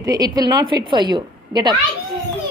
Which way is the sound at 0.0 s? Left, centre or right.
Centre.